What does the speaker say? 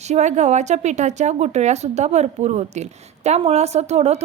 शिवाय गव्हाच्या पिठाच्या गुठळ्यासुद्धा भरपूर होतील. त्यामुळं असं थोडं.